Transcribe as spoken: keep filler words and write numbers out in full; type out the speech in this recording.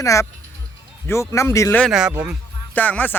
นะครับ ยุคน้ำดินเลยนะครับ ผมจ้างมา